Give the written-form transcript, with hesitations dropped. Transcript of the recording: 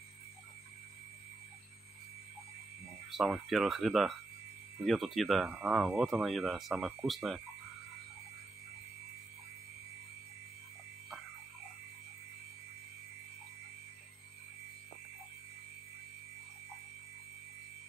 В самых первых рядах. Где тут еда? А, вот она еда, самая вкусная.